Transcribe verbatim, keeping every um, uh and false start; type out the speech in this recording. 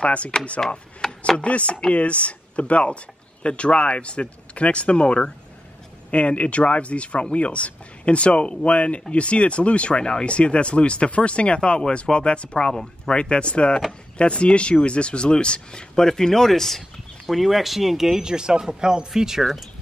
Plastic piece off. So this is the belt that drives, that connects to the motor, and it drives these front wheels. And so when you see it's loose right now, you see that that's loose. The first thing I thought was, well, that's a problem, right? That's the, that's the issue, is this was loose. But if you notice, when you actually engage your self-propelled feature,